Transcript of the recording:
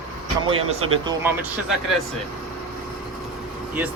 Hamujemy sobie tu, mamy trzy zakresy. Jest.